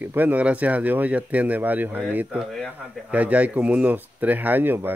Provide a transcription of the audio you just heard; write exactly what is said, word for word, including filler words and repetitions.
Bueno, gracias a Dios ya tiene varios añitos. Ya, ya hay como unos tres años, va.